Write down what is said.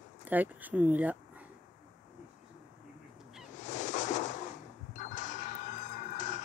Tac, je me mets là.